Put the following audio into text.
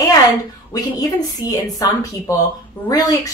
And we can even see in some people really